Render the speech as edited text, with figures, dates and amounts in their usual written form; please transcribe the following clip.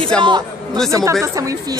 Noi siamo in fila.